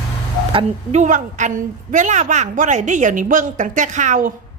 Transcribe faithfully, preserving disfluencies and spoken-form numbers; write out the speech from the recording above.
อันอยู่ว่างอันเวลาว่างบ่ได้เด้เดี๋ยวนี้เบิ่งตั้งแต่ข่าว